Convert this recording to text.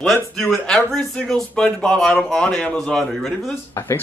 Let's do it. Every single SpongeBob item on Amazon. Are you ready for this? I think